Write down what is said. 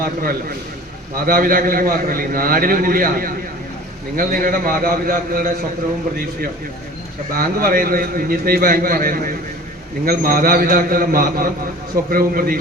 മാത്രമല്ല, മാതാപിതാക്കൾക്ക് മാത്രമല്ല, ഈ നാടിനു കൂടിയാണ്. നിങ്ങൾ നിങ്ങളുടെ മാതാപിതാക്കളുടെ സ്വപ്നവും പ്രതീക്ഷയും. പക്ഷെ ബാങ്ക് പറയുന്നത്, കുഞ്ഞിത്തൈ ബാങ്ക് പറയുന്നത്, നിങ്ങൾ മാതാപിതാക്കളുടെ മാത്രം സ്വപ്നവും പ്രതീക്ഷ.